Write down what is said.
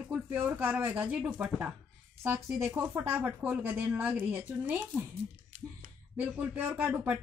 बिल्कुल प्योर का रहेगा जी दुपट्टा। साक्षी देखो फटाफट खोल के देने लग रही है चुन्नी, बिल्कुल प्योर का दुपट्टा।